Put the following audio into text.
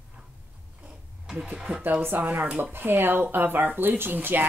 We could put those on our lapel of our blue jean jacket.